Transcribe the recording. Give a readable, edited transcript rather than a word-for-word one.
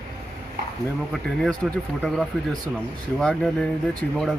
మేము ఒక 10 ఇయర్స్ నుంచి ఫోటోగ్రఫీ చేస్తున్నాము. శివాజ్ఞ లేనిదే చీమ కూడా.